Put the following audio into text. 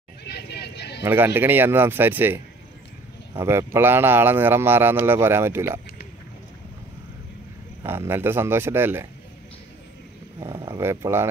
നിങ്ങൾ കണ്ടിക്കണീ അന്ന് സംസാരിച്ചേ. അപ്പോൾ എപ്പോഴാണ് ആളെ നിറം മാറാന്നുള്ളത് പറയാൻ പറ്റൂല. അന്നലത്തെ സന്തോഷല്ലേ. അപ്പോൾ എപ്പോഴാണ്.